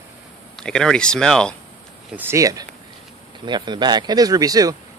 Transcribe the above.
I can already smell, you can see it coming up from the back. It is Ruby Sue.